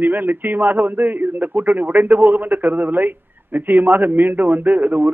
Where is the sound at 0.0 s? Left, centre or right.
Right.